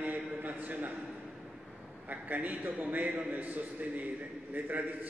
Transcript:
E connazionali, accanito com'ero nel sostenere le tradizioni.